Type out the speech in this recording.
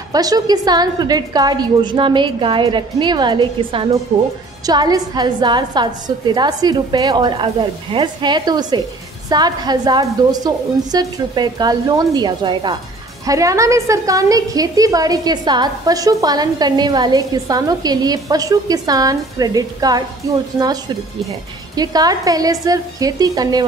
पशु किसान credit card योजना में गाय रखने वाले किसानों को 40,783 रुपये और अगर भैंस है तो उसे 60,259 रुपये का लोन दिया जाएगा। हरियाणा में सरकार ने खेती बाड़ी के साथ पशुपालन करने वाले किसानों के लिए पशु किसान क्रेडिट कार्ड योजना शुरू की है। ये कार्ड पहले सिर्फ खेती करने